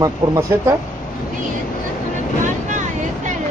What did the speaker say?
Por maceta? Sí, es una sola palma, es el